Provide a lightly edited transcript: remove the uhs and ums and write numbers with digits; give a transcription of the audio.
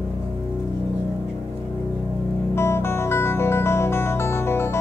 (no speech)